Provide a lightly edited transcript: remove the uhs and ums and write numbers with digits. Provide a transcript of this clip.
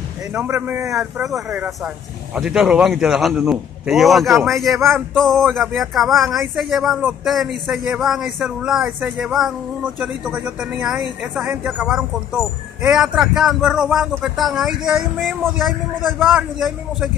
El nombre mío es Alfredo Herrera Sánchez. A ti te roban y te dejan de nuevo. Te llevan todo. Me llevan todo, oiga, me acaban. Ahí se llevan los tenis, se llevan el celular, se llevan unos chelitos que yo tenía ahí. Esa gente acabaron con todo. Es atracando, es robando que están ahí, de ahí mismo del barrio, de ahí mismo se